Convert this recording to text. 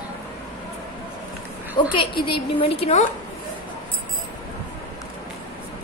Okay, இதை இப்படி மடிக்கணும்.